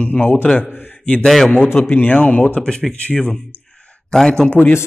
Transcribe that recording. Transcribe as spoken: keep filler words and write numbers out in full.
Uma outra ideia, uma outra opinião, uma outra perspectiva. Tá? Então, por isso.